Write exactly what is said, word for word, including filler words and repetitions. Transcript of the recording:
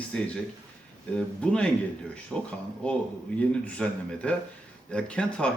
İsteyecek. E, bunu engelliyor işte o kanun, o yeni düzenlemede ya kent.